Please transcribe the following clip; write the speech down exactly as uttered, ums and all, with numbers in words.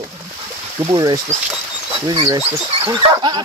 Good boy, Rastus. Where's your Rastus?